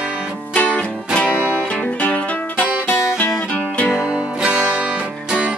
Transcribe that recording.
(no speech)